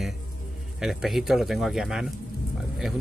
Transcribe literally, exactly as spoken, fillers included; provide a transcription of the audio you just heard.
El espejito lo tengo aquí a mano. Es un